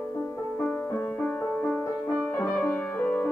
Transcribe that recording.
(no speech)